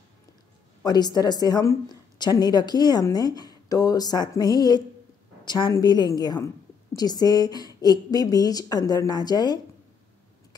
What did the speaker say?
और इस तरह से हम छन्नी रखी है हमने, तो साथ में ही ये छान भी लेंगे हम, जिससे एक भी बीज अंदर ना जाए।